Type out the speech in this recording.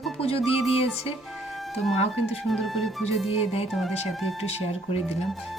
পুজো দিয়ে দিয়েছে, তো মাও কিন্তু সুন্দর করে পুজো দিয়ে দেয়, তোমাদের সাথে একটু শেয়ার করে দিলাম।